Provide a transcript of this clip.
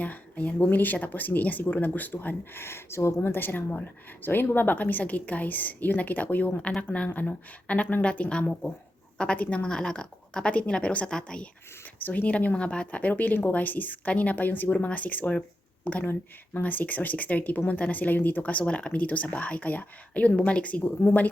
Ayan, bumili siya tapos hindi niya siguro nagustuhan. So, pumunta siya ng mall. So, ayun, bumaba kami sa gate, guys. Yun, nakita ko yung anak ng dating amo ko. Kapatid ng mga alaga ko. Kapatid nila pero sa tatay. So, hiniram yung mga bata. Pero feeling ko, guys, is kanina pa yung siguro mga 6 or ganun, mga 6 or 6:30, pumunta na sila yung dito kaso wala kami dito sa bahay. Kaya, ayun, bumalik siguro, bumalik.